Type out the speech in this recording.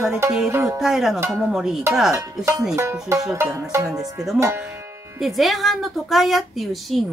されている平知盛が義経に復讐しようという話なんですけども、で、前半の都会屋っていうシーン。